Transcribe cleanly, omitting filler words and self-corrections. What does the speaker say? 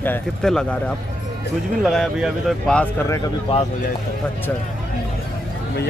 कितने लगा रहे आप? कुछ भी नहीं लगाया भैया, अभी तो पास कर रहे हैं, कभी पास हो जाए तो। अच्छा। भैया।